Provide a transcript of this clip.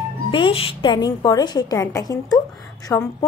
বেশ ট্যানিং পরে, সেই ট্যানটা কিন্তু সম্পূর্ণ।